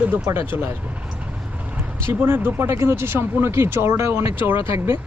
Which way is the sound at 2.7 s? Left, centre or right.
Right.